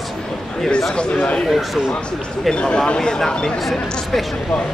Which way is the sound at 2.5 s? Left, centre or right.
Left.